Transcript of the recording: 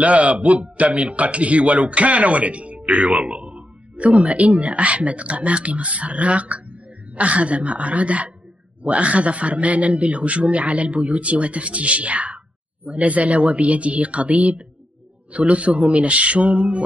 لا بد من قتله ولو كان ولدي. اي والله. ثم إن أحمد قماقم السراق أخذ ما أراده، وأخذ فرمانا بالهجوم على البيوت وتفتيشها، ونزل وبيده قضيب ثلثه من الشوم.